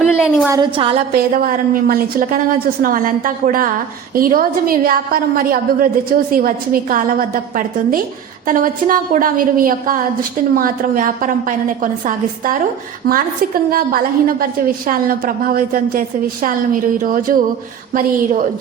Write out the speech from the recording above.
లేని వారు, చాలా పేదవారని మిమ్మల్ని చులకనగా చూసిన వాళ్ళంతా కూడా ఈరోజు మీ వ్యాపారం మరియు అభివృద్ధి చూసి వచ్చి మీ కాళ్ళ వద్దకు పడుతుంది. తను వచ్చినా కూడా మీరు మీ యొక్క దృష్టిని మాత్రం వ్యాపారం పైననే కొనసాగిస్తారు. మానసికంగా బలహీనపరిచే విషయాలను, ప్రభావితం చేసే విషయాలను మీరు ఈరోజు మరి.